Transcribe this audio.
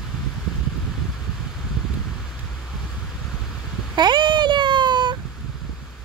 Hello.